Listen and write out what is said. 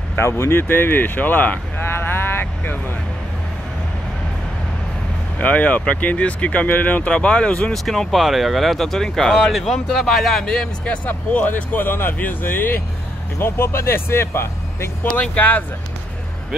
Tá bonito, hein, bicho? Olha lá. Caraca, mano. Aí, ó, pra quem diz que caminhoneiro não trabalha, os únicos que não param aí. A galera tá toda em casa. Olha, vamos trabalhar mesmo, esquece essa porra desse coronavírus aí. E vamos pôr pra descer, pá. Tem que pôr lá em casa.